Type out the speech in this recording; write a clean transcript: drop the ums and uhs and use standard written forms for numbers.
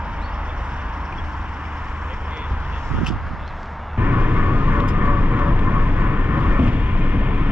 (no speech)